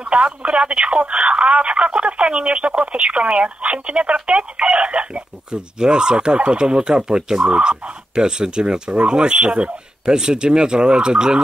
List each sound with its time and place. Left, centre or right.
0.0 s speech: right